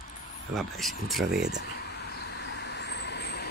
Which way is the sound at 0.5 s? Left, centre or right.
Centre.